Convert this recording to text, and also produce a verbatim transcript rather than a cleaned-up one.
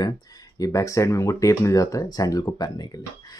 ये back side में हमको टेप मिल जाता है सैंडल को पहनने के लिए।